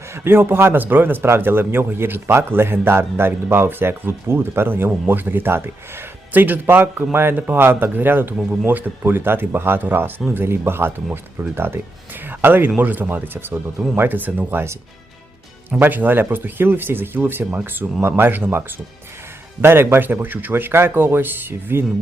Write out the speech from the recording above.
В нього погана зброя насправді, але в нього є джетпак легендарний, да, він додався як в лутпул, тепер на ньому можна літати. Цей джетпак має непогано так заряду, тому ви можете політати багато раз. Ну і взагалі багато можете пролітати. Але він може зламатися все одно, тому майте це на увазі. Бачите, далі я просто хілився і захилився максимум, майже на максимум. Далі, як бачите, я почув чувачка якогось, він.